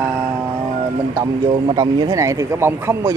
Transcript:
Mình trồng vườn mà trồng như thế này thì cái bông không bao